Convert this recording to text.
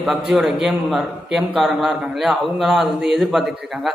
பப்ஜியோட கேம்காரங்களாம் இருக்காங்க இல்லையா, அவங்களாம் அது வந்து எதிர்பார்த்துட்டு இருக்காங்க.